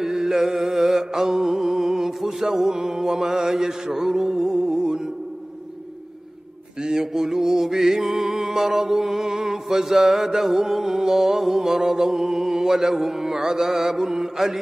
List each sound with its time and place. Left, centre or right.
0.0 s music: centre
2.9 s mantra: centre
6.8 s music: centre
11.8 s mantra: centre
14.3 s music: centre